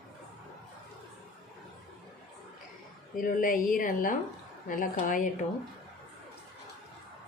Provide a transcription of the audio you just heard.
இதில் உள்ள ஈரெல்லாம் நல்லா காயட்டும்.